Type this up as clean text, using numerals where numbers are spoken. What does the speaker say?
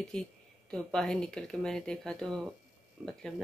थी तो बाहर निकल के मैंने देखा तो मतलब।